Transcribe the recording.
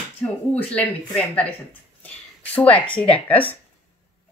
See on uus lemmikkreem päriselt. Suveks idekas.